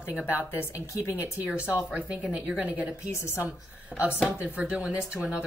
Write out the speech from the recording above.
About this and keeping it to yourself, or thinking that you're going to get a piece of something for doing this to another.